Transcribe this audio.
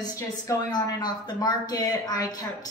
Just going on and off the market. I kept